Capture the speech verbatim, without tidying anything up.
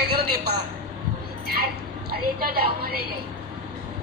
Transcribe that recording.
Di pa. Alito daw, malay.